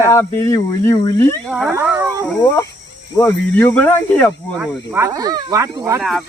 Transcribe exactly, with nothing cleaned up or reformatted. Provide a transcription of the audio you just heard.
આ પેલી ઓલી ઓલી ઓ ઓ વિડિયો બના કે આપવાનો હતો. વાત વાત વાત.